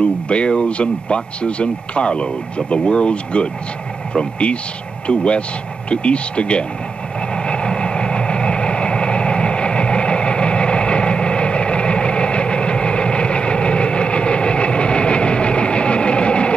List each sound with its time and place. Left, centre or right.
0.0 s speech: left
7.3 s vehicle: left